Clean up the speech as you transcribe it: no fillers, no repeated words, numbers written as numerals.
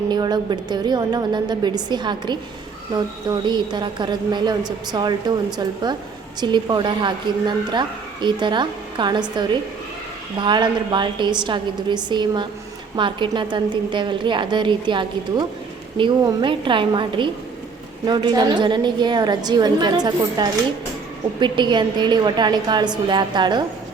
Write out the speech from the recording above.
ಎಣ್ಣೆ ಒಳಗೆ ಬಿಡ್ತೇವೆ ರೀ. ಅವನ್ನ ಒಂದೊಂದು ಬಿಡಿಸಿ ಹಾಕ್ರಿ. ನೋಡಿ, ಈ ಥರ ಕರಿದ ಮೇಲೆ ಒಂದು ಸ್ವಲ್ಪ ಸಾಲ್ಟು, ಒಂದು ಸ್ವಲ್ಪ ಚಿಲ್ಲಿ ಪೌಡರ್ ಹಾಕಿದ ನಂತರ ಈ ಥರ ಕಾಣಿಸ್ತವ್ರಿ. ಭಾಳ ಅಂದ್ರೆ ಭಾಳ ಟೇಸ್ಟ್ ಆಗಿದ್ವು ರೀ. ಸೇಮ್ ಮಾರ್ಕೆಟ್ನಾಗ ತಂದು ತಿಂತೇವಲ್ಲ ರೀ, ಅದೇ ರೀತಿ ಆಗಿದ್ವು. ನೀವು ಒಮ್ಮೆ ಟ್ರೈ ಮಾಡಿರಿ. ನೋಡಿರಿ, ನಮ್ಮ ಜನನಿಗೆ ಅವ್ರ ಅಜ್ಜಿ ಒಂದು ಕೆಲಸ ಕೊಟ್ಟಾರಿ, ಉಪ್ಪಿಟ್ಟಿಗೆ ಅಂತೇಳಿ ವಟಾಣಿ ಕಾಳು ಸುಳ್ಯಾತಾಳು.